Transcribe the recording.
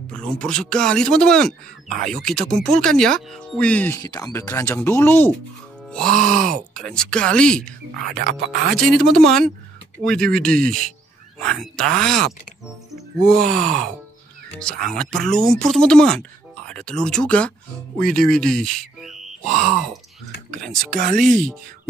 Berlumpur sekali teman-teman. Ayo kita kumpulkan ya. Wih, kita ambil keranjang dulu. Wow, keren sekali. Ada apa aja ini teman-teman? Widih, widih. Mantap. Wow, sangat berlumpur teman-teman. Ada telur juga. Widih, widih. Wow, keren sekali.